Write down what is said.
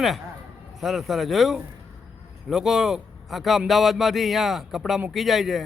ને? સરસ સરસ. જોયું, લોકો આખા અમદાવાદમાંથી અહીંયા કપડાં મૂકી જાય છે.